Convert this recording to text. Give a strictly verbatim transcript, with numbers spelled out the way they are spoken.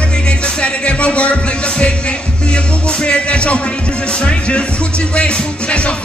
Every day's a Saturday, my wordplay's a picnic. Me and Boo Boo Bear, that's your Strangers and strangers. Gucci Red Boots, that's your.